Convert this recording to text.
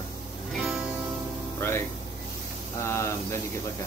Right. Then you get like a